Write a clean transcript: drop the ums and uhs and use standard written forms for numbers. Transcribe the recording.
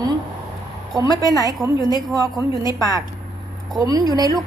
ขมไม่ไปไหนขมอยู่ในคอขมอยู่ในปาก ขมอยู่ในลูก